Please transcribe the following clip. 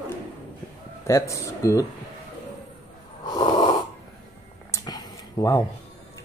That's good. Wow.